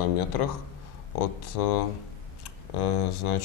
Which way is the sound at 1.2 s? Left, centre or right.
Left.